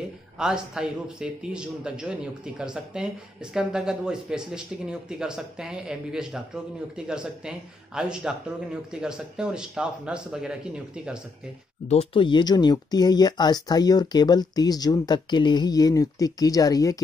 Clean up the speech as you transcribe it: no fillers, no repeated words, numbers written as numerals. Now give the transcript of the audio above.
अस्थायी रूप से 30 जून तक जो है नियुक्ति कर सकते हैं। इसके अंतर्गत वो स्पेशलिस्ट की नियुक्ति कर सकते हैं, MBBS डॉक्टरों की नियुक्ति कर सकते हैं, आयुष डॉक्टरों की नियुक्ति कर सकते हैं और स्टाफ नर्स वगैरह की नियुक्ति कर सकते हैं। दोस्तों ये जो नियुक्ति है ये अस्थायी और केवल 30 जून तक के लिए ही ये नियुक्ति की जा रही है।